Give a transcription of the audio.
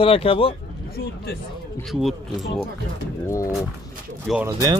Aka bu? 330. 330. O, yonida ham.